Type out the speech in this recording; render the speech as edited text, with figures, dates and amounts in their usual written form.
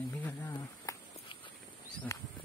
Here now. So.